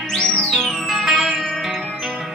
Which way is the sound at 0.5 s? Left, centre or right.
Centre.